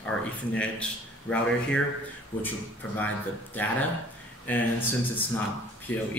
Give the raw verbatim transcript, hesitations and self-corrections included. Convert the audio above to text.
Our Ethernet router here, which will provide the data. And since it's not P O E,